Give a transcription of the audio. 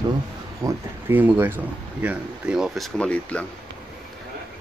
So, tingin mo guys, oh. Yan, ito yung office ko, maliit lang.